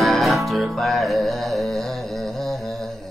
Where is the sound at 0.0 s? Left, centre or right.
Centre.